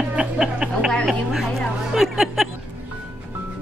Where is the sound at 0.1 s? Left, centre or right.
Centre.